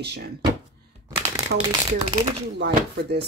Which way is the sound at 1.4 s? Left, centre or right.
Centre.